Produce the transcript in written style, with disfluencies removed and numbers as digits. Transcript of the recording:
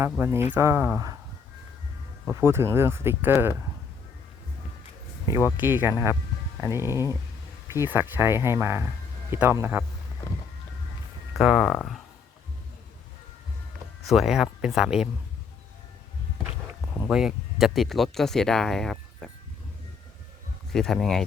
ครับวันนี้ก็ มาพูดถึงเรื่องสติกเกอร์ มิวอกกี้กันนะครับ อันนี้พี่ศักดิ์ชัยให้มาพี่ต้อมนะครับ ก็ สวยครับเป็น 3M ผมก็จะติดรถก็เสียดายครับแบบ คือทำยังไง